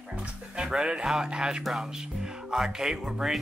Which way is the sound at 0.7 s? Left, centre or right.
Centre.